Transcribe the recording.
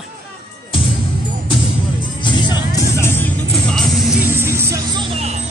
时尚主宰命运的步伐，尽情享受吧！